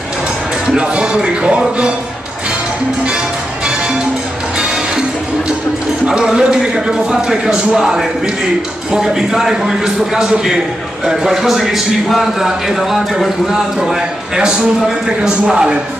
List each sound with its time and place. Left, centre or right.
0.7 s speech: centre
6.0 s a man's voice: centre